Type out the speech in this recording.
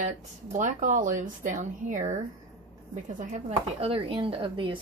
Black olives down here because I have them at the other end of the